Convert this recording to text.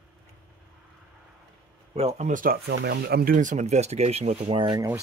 Well, I'm going to stop filming. I'm doing some investigation with the wiring. I want to